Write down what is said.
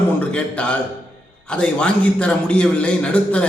ஒன்று கேட்டால் அதை வாங்கித் தர முடியவில்லை நடுத்தர.